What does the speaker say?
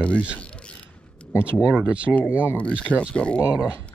Once the water gets a little warmer, these cats got a lot of